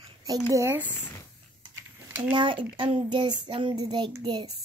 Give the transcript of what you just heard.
Like this. And now I'm just like this.